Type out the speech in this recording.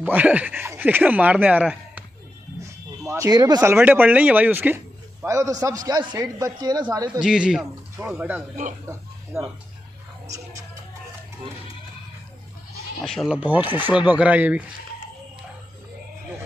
देखना मारने आ रहा है, चेहरे पे सलवटे पड़ रही है भाई उसके। भाई वो तो सब क्या सेठ बच्चे हैं ना सारे तो। जी जी। छोड़ो, हटा। माशाल्लाह बहुत खूबसूरत बकरा है ये भी।